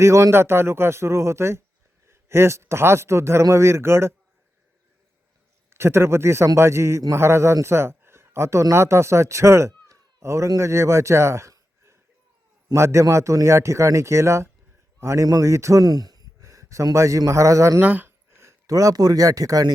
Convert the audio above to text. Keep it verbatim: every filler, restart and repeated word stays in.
श्रीगोंदा तालुका सुरू होतोय. हे हाच तो धर्मवीर गड, छत्रपती संभाजी महाराजांचा अतोनात असा छळ औरंगजेबाच्या माध्यमातून या ठिकाणी केला आणि मग इथून संभाजी महाराजांना तुळापूर या ठिकाणी.